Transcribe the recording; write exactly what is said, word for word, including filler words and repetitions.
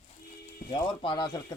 Pure Pada silk.